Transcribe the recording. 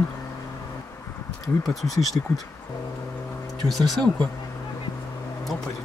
Oui, pas de souci, je t'écoute. Tu es stressé ou quoi? Non, pas du